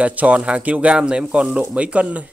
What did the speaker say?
Tròn hàng kg này em còn độ mấy cân thôi.